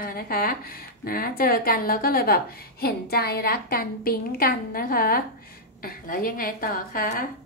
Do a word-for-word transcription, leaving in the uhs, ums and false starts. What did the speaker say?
นะคะนะเจอกันแล้วก็เลยแบบเห็นใจรักกันปิ๊งกันนะคะ อ่ะแล้วยังไงต่อคะ?